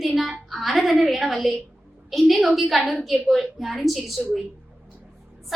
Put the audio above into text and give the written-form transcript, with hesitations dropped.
തിന്നാൻ ആന തന്നെ വേണമല്ലേ? എന്നെ നോക്കി കണ്ണുരുട്ടിയപ്പോൾ ഞാനും ചിരിച്ചുപോയി.